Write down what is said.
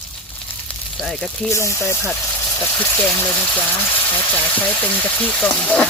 ใส่กะทิลงไปผัดกับพริกแกงเลยนะจ๊ะจ๋าใช้เป็นกะทิกล่องจ้ะ